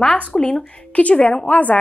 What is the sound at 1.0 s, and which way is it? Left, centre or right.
Speech, left.